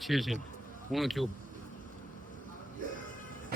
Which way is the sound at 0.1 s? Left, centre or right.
Centre.